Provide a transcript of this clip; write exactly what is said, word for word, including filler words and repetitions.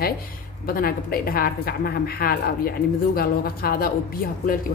Badanaa gabdha dhaha arka gacmaha maxaa yani madowgaa looga qaadaa oo biyaha kuleelka.